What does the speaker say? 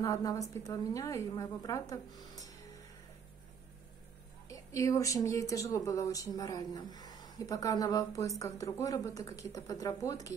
Она одна воспитывала меня и моего брата. И, в общем, ей тяжело было очень морально. И пока она была в поисках другой работы, какие-то подработки.